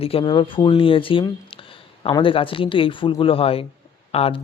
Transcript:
এদিকে আমি আবার ফুল নিয়েছি। আমাদের গাছে কিন্তু এই ফুলগুলো হয়। আর।